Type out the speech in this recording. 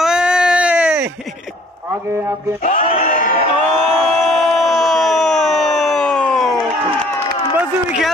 आगे आगे। बस भी।